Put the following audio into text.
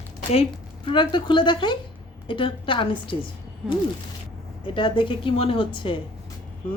এই প্রোডাক্টটা খুলে দেখাই, এটা একটা আনস্টিচ। এটা দেখে কি মনে হচ্ছে?